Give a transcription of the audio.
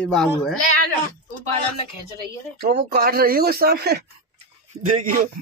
बाबू है। ले आ जा, वो पाला ने खींच रही है। तो वो काट रही है गुस्सा में, देखियो।